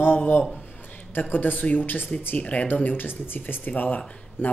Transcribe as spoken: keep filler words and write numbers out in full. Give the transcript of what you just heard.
Novo, tako da su i učesnici, redovni učesnici festivala.